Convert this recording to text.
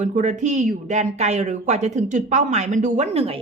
คนละที่อยู่แดนไกลหรือกว่าจะถึงจุดเป้าหมายมันดูว่าเหนื่อย